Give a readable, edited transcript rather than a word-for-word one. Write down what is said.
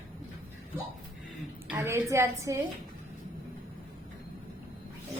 আর এই যে আছে।